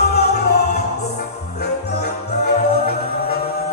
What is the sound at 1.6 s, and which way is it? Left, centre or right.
Music, left.